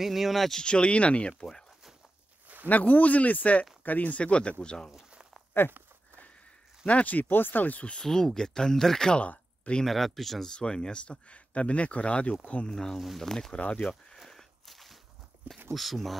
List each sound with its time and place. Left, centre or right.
0.0 s speech: centre
0.6 s speech: centre
2.4 s a sound: right
2.7 s speech: left; by 4.9 s centre
6.9 s speech: left
7.9 s speech: centre
9.2 s a sound: left
9.8 s speech: centre
10.5 s speech: centre
12.7 s speech: centre
13.6 s speech: left
13.8 s a sound: centre
15.7 s speech: centre